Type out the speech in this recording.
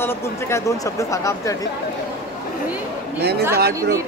तुमचे काय दोन शब्द सांगा आमच्यासाठी. Name is heartbroken.